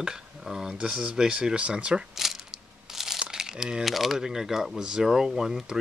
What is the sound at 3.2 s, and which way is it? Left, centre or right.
Crumpling, centre.